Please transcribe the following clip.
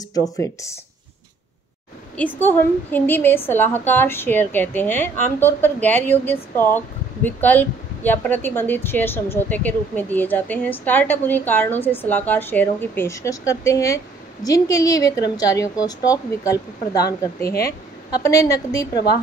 Profits. इसको हम हिंदी में सलाहकार शेयर कहते हैं। आमतौर पर गैर योग्य स्टॉक विकल्प या प्रतिबंधित शेयर समझौते के रूप में दिए जाते हैं। स्टार्टअप उन्हीं कारणों से सलाहकार शेयरों की पेशकश करते हैं जिनके लिए वे कर्मचारियों को स्टॉक विकल्प प्रदान करते हैं। अपने नकदी प्रवाह।